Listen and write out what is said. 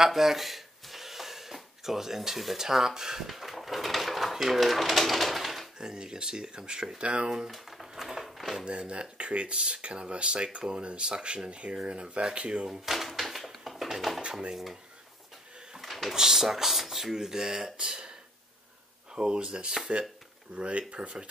ShopVac goes into the top here, and you can see it comes straight down, and then that creates kind of a cyclone and suction in here and a vacuum, and then coming, which sucks through that hose that's fit right perfect.